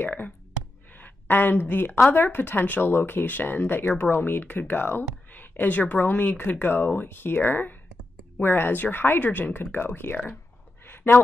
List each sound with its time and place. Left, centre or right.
0.0 s speech: left
0.9 s a sound: left
2.0 s speech: left